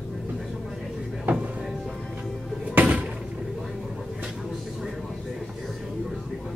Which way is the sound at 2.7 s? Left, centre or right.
Right.